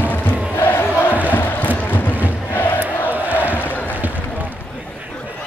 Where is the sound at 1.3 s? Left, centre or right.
Left.